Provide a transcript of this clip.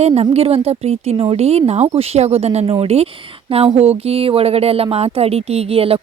ನಮಗಿರುವಂಥ ಪ್ರೀತಿ ನೋಡಿ, ನಾವು ಖುಷಿಯಾಗೋದನ್ನು ನೋಡಿ, ನಾವು ಹೋಗಿ ಒಳಗಡೆ ಎಲ್ಲ ಮಾತಾಡಿ ಟೀಗಿ ಎಲ್ಲ.